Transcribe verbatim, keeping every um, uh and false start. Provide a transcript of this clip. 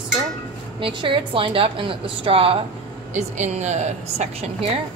Make sure it's lined up and that the straw is in the section here.